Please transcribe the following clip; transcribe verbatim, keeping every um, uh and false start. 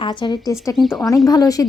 আচারের টেস্টটা কিন্তু অনেক ভালো আসে।